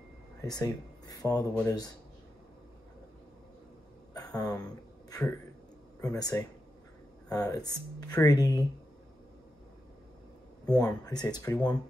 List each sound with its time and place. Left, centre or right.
0.4 s speech: centre
4.4 s speech: centre
5.9 s speech: centre
10.6 s speech: centre